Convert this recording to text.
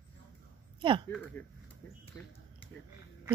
Yeah. Here or here? Here, here, here.